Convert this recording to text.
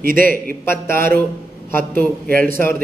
ಇದೇ 26/10/2000.